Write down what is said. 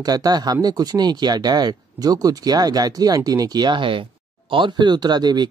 कहता है हमने कुछ नहीं किया डैड, जो कुछ किया है गायत्री आंटी ने किया है। और फिर उत्तरा देवी।